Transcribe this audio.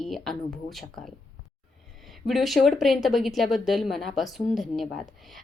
अनुभवू शकाल. व्हिडिओ शेवटपर्यंत बघितल्याबद्दल मनापासून धन्यवाद.